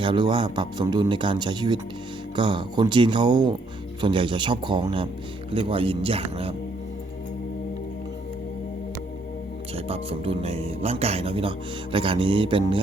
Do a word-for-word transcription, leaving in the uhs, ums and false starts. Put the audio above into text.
ครับหรือว่าปรับสมดุลในการใช้ชีวิต ก็คนจีนเขาส่วนใหญ่จะชอบคล้องนะครับเรียกว่าหยินหยางนะครับ ใช้ปรับสมดุลในร่างกายนะพี่เนาะรายการนี้เป็นเนื้อ